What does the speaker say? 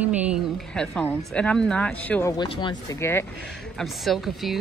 Gaming headphones, and I'm not sure which ones to get. I'm so confused.